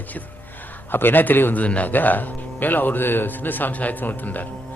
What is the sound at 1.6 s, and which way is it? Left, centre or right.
A man's voice, left.